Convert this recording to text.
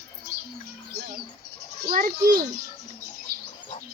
Working.